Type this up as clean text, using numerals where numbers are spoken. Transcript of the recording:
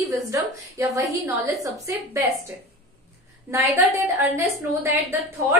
Wisdom या वही knowledge सबसे बेस्ट है। Neither did Ernest know that the thought